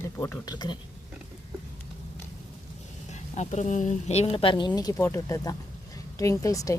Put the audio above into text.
போட்டு விட்ருக்குறேன். அப்புறம் இவங்களை பாருங்கள், இன்றைக்கி போட்டு விட்டது தான் ட்விங்கிள் ஸ்டைல்.